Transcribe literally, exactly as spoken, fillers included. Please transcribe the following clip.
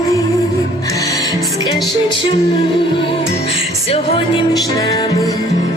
Скажи, чому сьогодні між нами?